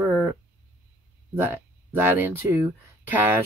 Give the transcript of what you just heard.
That into cash.